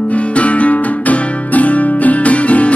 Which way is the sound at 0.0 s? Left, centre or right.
Left.